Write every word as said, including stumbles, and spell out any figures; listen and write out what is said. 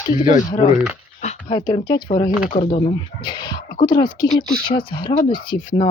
Скільки там гра? Блядь, Вороги. Хай тремтять вороги за кордоном. А котра скільки час градусів на